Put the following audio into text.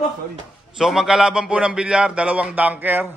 So magkalaban po ng bilyar, dalawang dunker.